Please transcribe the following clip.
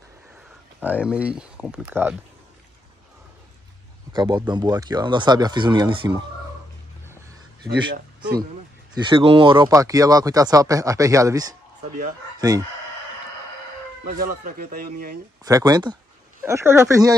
Aí é meio complicado. Acabou o tambo aqui, ó. Não sabe a fisionomia ali em cima. Sim. Se chegou um Europa aqui, agora coitado só aperreada, viu? Sabia? Sim. Mas ela frequenta aí o ninho ainda? Frequenta. Acho que ela já fez ninho.